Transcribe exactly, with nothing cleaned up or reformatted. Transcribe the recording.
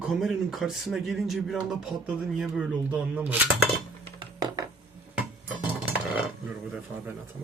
Kameranın karşısına gelince bir anda patladı. Niye böyle oldu anlamadım. Dur, bu defa ben atamadım.